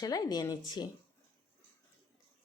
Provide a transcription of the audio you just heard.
সেলাই দিয়ে নিচ্ছি।